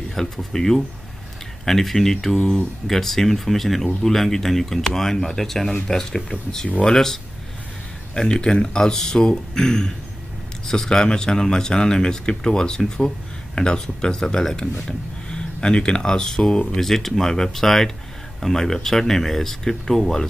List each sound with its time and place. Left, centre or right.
0.1 s speech: centre